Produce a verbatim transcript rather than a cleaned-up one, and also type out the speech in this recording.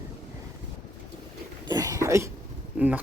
Ay,